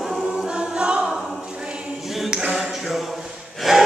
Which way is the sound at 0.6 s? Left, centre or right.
Centre.